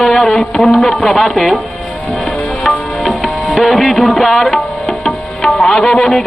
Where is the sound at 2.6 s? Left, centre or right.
Centre.